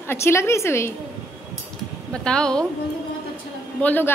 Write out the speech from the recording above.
अच्छी लग रही सेवई? बताओ, बोल दो।